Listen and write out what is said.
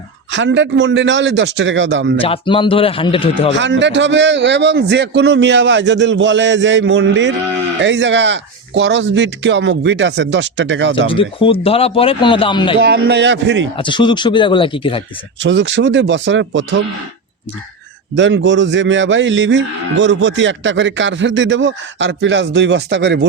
100 মন্ডি না হলে 10টা টাকাও দাম নেই। জাতমান ধরে 100 হতে হবে। 100 হবে। এবং যে কোনো মিয়া ভাই যদি বলে যে এই মন্ডির এই জায়গা করস বিট কি অমুক বিট আছে, 10টা টাকাও দাম নেই। যদি খুদ ধরা পড়ে কোনো দাম নাই। দাম নাই, ফ্রি। আচ্ছা, সুযোগ সুবিধাগুলো কি কি থাকতেছে? সুযোগ সুবিধা বছরের প্রথম ধরেন গরু যে মিয়া ভাই লিবি, গরু প্রতি একটা করে কার্ফের দিয়ে দেবো, আর প্লাস 2 বস্তা করে।